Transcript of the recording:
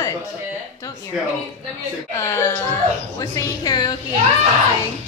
Don't you? We're singing karaoke and discussing.